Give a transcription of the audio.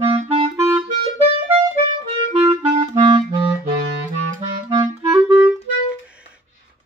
(no speech)